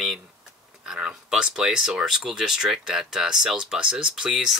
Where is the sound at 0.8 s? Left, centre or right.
Centre.